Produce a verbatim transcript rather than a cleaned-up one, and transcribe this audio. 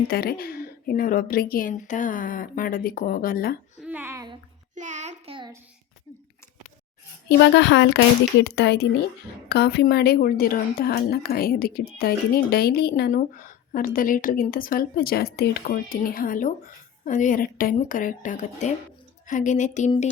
ಅಂತಾರೆ. ಇನ್ನು ಅವರೊಬ್ಬರಿಗೆ ಅಂತ ಮಾಡೋದಕ್ಕೆ ಹೋಗಲ್ಲ. ಇವಾಗ ಹಾಲು ಕಾಯೋದಕ್ಕೆ ಇಡ್ತಾಯಿದ್ದೀನಿ. ಕಾಫಿ ಮಾಡಿ ಉಳಿದಿರೋಂಥ ಹಾಲನ್ನ ಕಾಯೋದಕ್ಕೆ ಇಡ್ತಾಯಿದ್ದೀನಿ. ಡೈಲಿ ನಾನು ಅರ್ಧ ಲೀಟ್ರಿಗಿಂತ ಸ್ವಲ್ಪ ಜಾಸ್ತಿ ಇಟ್ಕೊಳ್ತೀನಿ ಹಾಲು. ಅದು ಎರಡು ಟೈಮು ಕರೆಕ್ಟ್ ಆಗುತ್ತೆ. ಹಾಗೆಯೇ ತಿಂಡಿ.